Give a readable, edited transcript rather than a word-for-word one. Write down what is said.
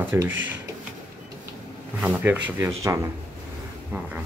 To już. Aha, na pierwsze wjeżdżamy. Dobra.